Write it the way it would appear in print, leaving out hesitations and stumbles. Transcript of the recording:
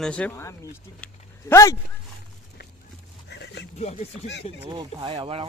এসে। ও ভাই, আবার।